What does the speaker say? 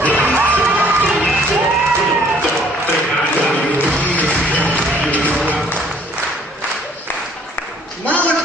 Мало.